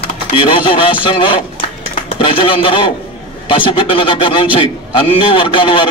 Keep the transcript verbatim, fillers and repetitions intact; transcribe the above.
ఈ రోజు రాష్ట్రంలో ప్రజలందరూ పసిబిడ్డల దగ్గర నుంచి అన్ని వర్గాల వారు.